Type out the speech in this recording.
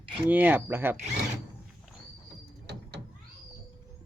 เงียบแล้วครับ